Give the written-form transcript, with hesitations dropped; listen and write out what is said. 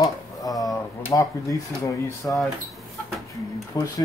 Lock releases on each side. You push it.